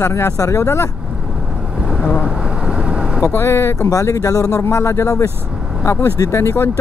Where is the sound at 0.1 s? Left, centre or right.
Left.